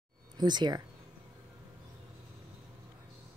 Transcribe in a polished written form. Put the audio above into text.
Who's here?